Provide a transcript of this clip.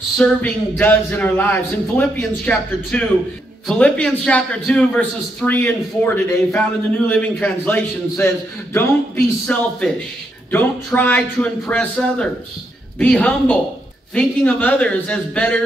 Serving does in our lives. In Philippians chapter 2, verses 3 and 4 today, found in the New Living Translation, says, "Don't be selfish. Don't try to impress others. Be humble, thinking of others as better